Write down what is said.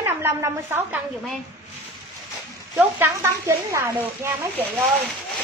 55 56 cân dùm em. Chốt trắng 89 là được nha mấy chị ơi.